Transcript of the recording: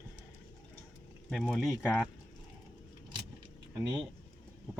Memory Card อันนี้อุป